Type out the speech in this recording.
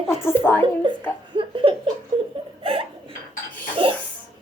30 saniyemiz kaldı.